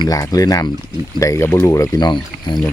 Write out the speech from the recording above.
หลากหรือน้ำใดก็บ่รู้แล้วพี่น้อง